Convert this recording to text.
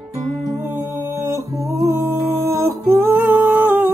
Ooh, ooh, ooh.